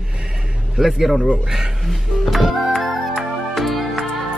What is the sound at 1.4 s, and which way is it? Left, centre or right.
Speech, centre.